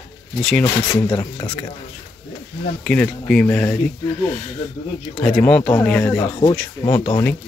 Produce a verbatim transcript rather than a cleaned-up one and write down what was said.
ميتين وخمسين درهم كاسكيط. كاين هاد البيمه هادي، هادي molletonné، هادي الخوت molletonné.